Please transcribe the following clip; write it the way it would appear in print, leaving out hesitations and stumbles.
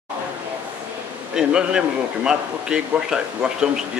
Bem, nós lemos o ultimato porque gostamos de